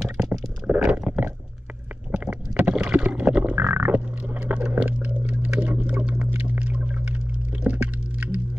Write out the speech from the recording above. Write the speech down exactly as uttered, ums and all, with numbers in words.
(no speech)